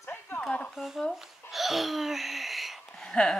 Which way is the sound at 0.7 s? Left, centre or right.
Centre.